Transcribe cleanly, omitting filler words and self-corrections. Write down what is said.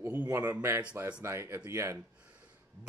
Who won a match last night at the end.